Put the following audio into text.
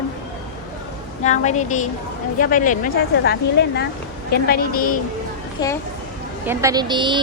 ย่างไปดีๆ เออ อย่าไปเล่น ไม่ใช่สถานที่เล่นนะ เข็นไปดีๆ โอเค เข็นไปดีๆ